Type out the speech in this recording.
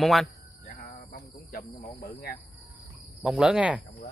Không anh? Dạ bông cũng chùm nhưng mà bông bự nha. Bông lớn ha.